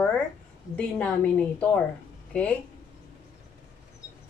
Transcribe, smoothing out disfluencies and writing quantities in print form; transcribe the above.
Denominator. Okay?